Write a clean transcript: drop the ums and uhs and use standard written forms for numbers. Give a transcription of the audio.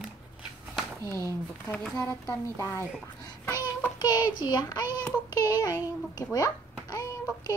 행복하게 살았답니다. 이거 봐. 아이 행복해, 지우야. 아이 행복해. 아이 행복해. 보여? 아이 행복해.